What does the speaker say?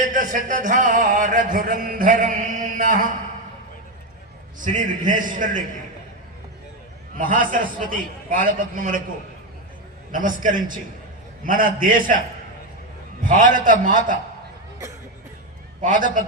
శతధారధురంధరం నః. శ్రీ విఘ్నేశ్వరుడికి మహాసరస్వతి పాదపద్మములకు నమస్కరించి మన దేశ భారత మాత పాదపద్మ.